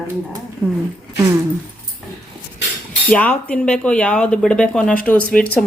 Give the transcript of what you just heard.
ಹ್ಞೂ ಹ್ಞೂ ಯಾವ್ದು ತಿನ್ನಬೇಕು, ಯಾವುದು ಬಿಡಬೇಕು ಅನ್ನೋಷ್ಟು ಸ್ವೀಟ್ಸು.